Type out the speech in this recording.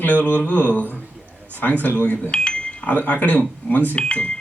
ಲೆವೆಲ್ವರೆಗೂ ಸಾಂಗ್ಸಲ್ಲಿ ಹೋಗಿದ್ದೆ. ಅದು ಆ ಕಡೆ ಮನಸ್ಸಿತ್ತು.